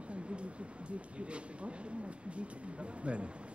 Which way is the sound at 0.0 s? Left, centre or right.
Right.